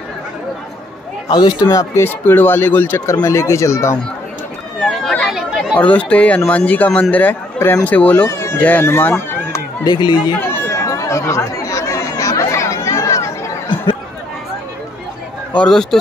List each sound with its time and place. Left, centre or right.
1.3 s speech: left
1.7 s speech: left
3.3 s speech: left
4.7 s chatter: centre
5.8 s speech: centre
8.3 s a sound: left
8.5 s speech: left
8.8 s speech: left
9.8 s speech: left
10.4 s chatter: left
15.5 s speech: centre